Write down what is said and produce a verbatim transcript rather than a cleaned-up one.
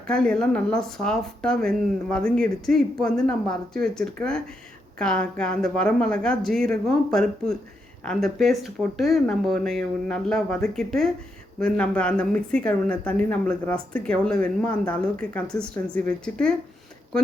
தக்காளி எல்லாம் நல்லா சாஃப்டாக வெந் வதங்கிடுச்சு. இப்போ வந்து நம்ம அரைச்சி வச்சுருக்கிற கா அந்த வரமிளகா, ஜீரகம், பருப்பு அந்த பேஸ்ட் போட்டு நம்ம நல்லா வதக்கிட்டு நம்ம அந்த மிக்சி கழுவுன தண்ணி நம்மளுக்கு ரசத்துக்கு எவ்வளோ வேணுமோ அந்த அளவுக்கு கன்சிஸ்டன்சி வச்சுட்டு.